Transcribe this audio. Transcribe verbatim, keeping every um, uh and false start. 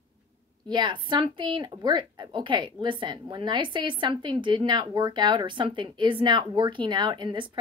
Yeah, something, we're, okay, listen, when I say something did not work out or something is not working out in this